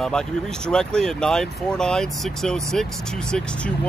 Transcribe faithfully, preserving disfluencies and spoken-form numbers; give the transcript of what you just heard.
Um, I can be reached directly at nine four nine, six oh six, two six two one.